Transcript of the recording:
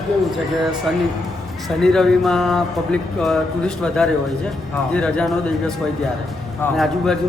કેવું છે કે શનિ રવિમાં પબ્લિક ટુરિસ્ટ વધારે હોય છે, જે રજાનો દિવસ હોય ત્યારે. અને આજુબાજુ.